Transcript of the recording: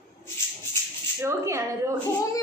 രോഗിയാണ്, രോഗി.